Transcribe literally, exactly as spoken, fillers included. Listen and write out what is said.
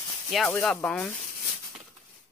Yeah, we got bone.